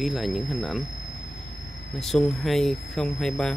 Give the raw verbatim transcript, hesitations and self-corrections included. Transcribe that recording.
Ghi lại những hình ảnh xuân hai không hai ba.